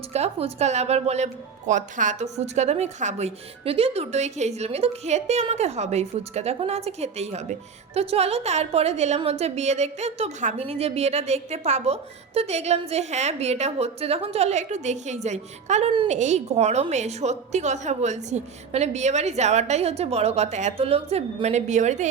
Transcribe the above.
ফুচকা ফুচকা লাভার বলে কথা, তো ফুচকা তো আমি খাবোই। যদিও দুটোই খেয়েছিলাম, কিন্তু খেতে আমাকে হবেই, ফুচকা যখন আছে খেতেই হবে। তো চলো তারপরে দিলাম হচ্ছে বিয়ে দেখতে। তো ভাবিনি যে বিয়েটা দেখতে পাবো, তো দেখলাম যে হ্যাঁ বিয়েটা হচ্ছে যখন, চলো একটু দেখেই যাই। কারণ এই গরমে সত্যি কথা বলছি, মানে বিয়েবাড়ি যাওয়াটাই হচ্ছে বড় কথা। এত লোক যে মানে বিয়েবাড়িতে।